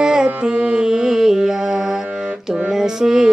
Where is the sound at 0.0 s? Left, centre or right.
Right.